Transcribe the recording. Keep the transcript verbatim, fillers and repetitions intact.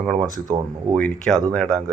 മനസ്സിൽ തോന്നുന്നു, ഓ എനിക്ക് അത് നേടാൻ.